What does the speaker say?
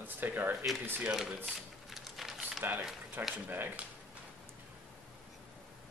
Let's take our APC out of its static protection bag.